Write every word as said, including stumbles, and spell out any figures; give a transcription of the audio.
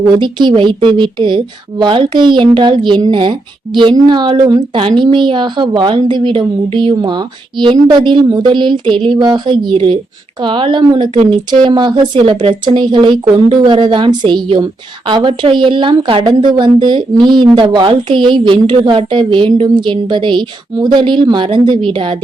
ஒதுக்கி வைத்துவிட்டு வாழ்க்கை என்றால் என்ன, என்னாலும் தனிமையாக வாழ்ந்துவிட முடியுமா என்பதில் முதலில் தெளிவாக இரு. காலம் உனக்கு நிச்சயமாக சில பிரச்சனைகளை கொண்டு வரதான் செய்யும். அவற்றையெல்லாம் கடந்து வந்து நீ இந்த வாழ்க்கையை வென்று காட்ட வேண்டும் என்பதை முதலில் மறந்து விடாதே.